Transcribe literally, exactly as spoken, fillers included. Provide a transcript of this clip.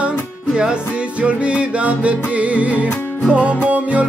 y así se olvidan de ti, como me olvidan.